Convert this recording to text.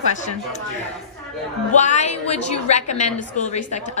Question. Why would you recommend the School of Respec to